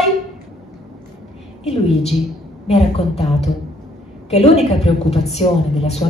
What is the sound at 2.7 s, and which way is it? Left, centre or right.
Speech, left.